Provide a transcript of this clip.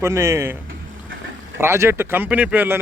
కొన్ని project company పేర్లు.